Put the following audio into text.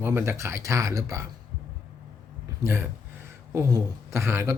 ว่ามันจะขายชาติหรือเปล่า นะ โอ้โหทหารก็